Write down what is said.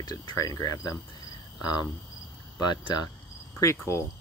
To try and grab them. But pretty cool.